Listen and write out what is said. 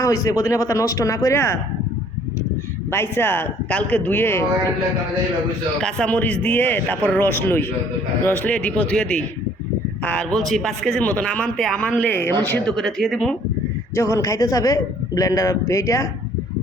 হয়েছে পুদিনা পাতা নষ্ট না কইরা বাইসা কালকে ধুয়ে কাঁচামরিচ দিয়ে তারপর রস লই, রস লইয়ে ডিপো ধুয়ে দিই। আর বলছি 5 কেজির মতন আমানতে আমানলে এমন সিদ্ধ করে ধুয়ে দিব, যখন খাইতে যাবে ব্লেন্ডার ভেইটা।